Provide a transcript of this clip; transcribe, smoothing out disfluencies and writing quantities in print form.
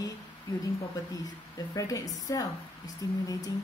Building properties. The fragrance itself is stimulating.